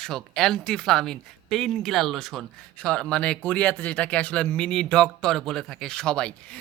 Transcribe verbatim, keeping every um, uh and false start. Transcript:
অ্যান্টিফ্লামিন pain killer lotion, মানে কোরিয়াতে যেটাকে আসলে মিনি ডক্টর বলে থাকে সবাই।